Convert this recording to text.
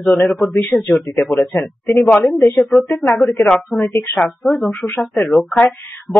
জোনের উপর বিশেষ জোর দিতে বলেছেন। তিনি বলেন, দেশের প্রত্যেক নাগরিকের অর্থনৈতিক স্বাস্থ্য এবং সুস্বাস্থ্যের রক্ষায়।